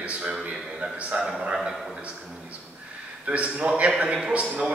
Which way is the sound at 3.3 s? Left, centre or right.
Right.